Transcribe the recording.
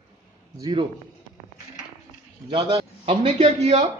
0 ज्यादा। हमने क्या किया?